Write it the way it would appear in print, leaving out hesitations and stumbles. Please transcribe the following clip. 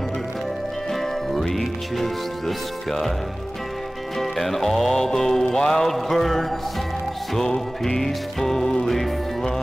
Reaches the sky, and all the wild birds so peacefully fly.